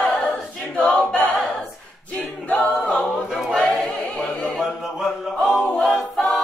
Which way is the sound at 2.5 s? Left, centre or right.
Left.